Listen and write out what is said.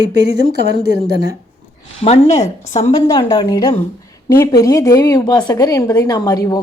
பெரிதும் கவர்ந்திருந்தன. மன்னர் சம்பந்தாண்டானிடம், நீர் பெரிய தேவி உபாசகர் என்பதை நாம் அறிவோம்.